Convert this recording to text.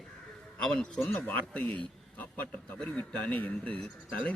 அவன் சொன்ன வார்த்தையை காப்பாற்ற தவறிவிட்டானே என்று தலை.